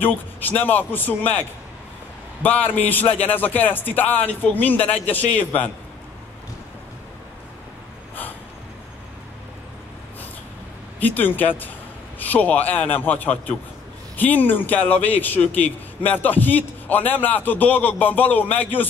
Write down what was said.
S nem alkuszunk meg. Bármi is legyen, ez a kereszt itt állni fog minden egyes évben. Hitünket soha el nem hagyhatjuk. Hinnünk kell a végsőkig, mert a hit a nem látott dolgokban való meggyőződés.